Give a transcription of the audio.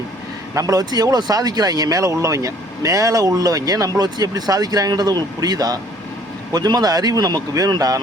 நம்மளை வச்சு எவ்வளோ சாதிக்கிறாங்க மேலே உள்ளவங்க. மேலே உள்ளவங்க நம்மளை வச்சு எப்படி சாதிக்கிறாங்கன்றது உங்களுக்கு புரியுதா? கொஞ்சமாக அந்த அறிவு நமக்கு வேணும்டா.